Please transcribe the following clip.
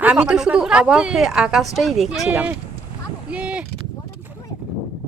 আমি তো শুধু অবাক হয়ে আকাশটাই দেখছিলাম।